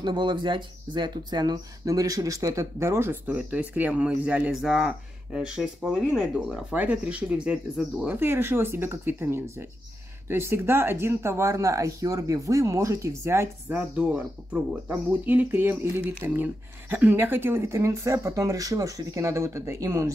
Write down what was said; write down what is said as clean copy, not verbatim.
Можно было взять за эту цену, но мы решили, что это дороже стоит. То есть крем мы взяли за 6,5 долларов, а этот решили взять за доллар. Это я решила себе как витамин взять. То есть всегда один товар на iHerb вы можете взять за доллар, попробовать. Там будет или крем, или витамин. Я хотела витамин С, потом решила, что все-таки надо вот это иммун.